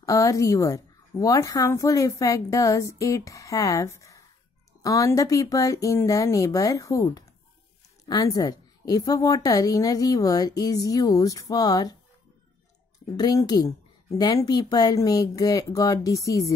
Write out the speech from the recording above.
A river. What harmful effect does it have on the people in the neighborhood? Answer. If a water in a river is used for drinking, then people may get diseases.